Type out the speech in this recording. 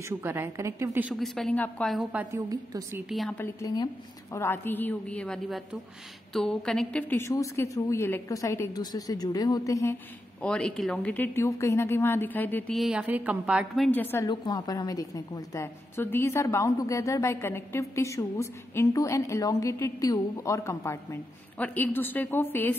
Tissue करा है। Connective tissue की स्पेलिंग आपको I hope आती होगी, तो CT यहाँ पर लिख लेंगे हम, और आती ही होगी ये वाली बात। तो कनेक्टिव टिश्यूज के थ्रू ये इलेक्ट्रोसाइट एक दूसरे से जुड़े होते हैं और एक इलोंगेटेड ट्यूब कहीं ना कहीं वहां दिखाई देती है या फिर एक कंपार्टमेंट जैसा लुक वहां पर हमें देखने को मिलता है। So these are bound together by connective tissues into an elongated tube और कंपार्टमेंट, और एक दूसरे को फेस।